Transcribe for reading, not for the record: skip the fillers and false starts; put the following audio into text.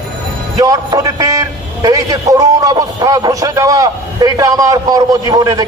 যে অর্থনীতির এই যে করুণ অবস্থা, ধসে যাওয়া, এইটা আমার কর্মজীবনে।